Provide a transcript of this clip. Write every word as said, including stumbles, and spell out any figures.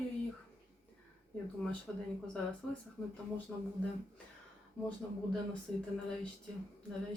Їх. Я думаю, швиденько зараз висохнуть, то можна буде, можна буде носити нарешті. Нарешті.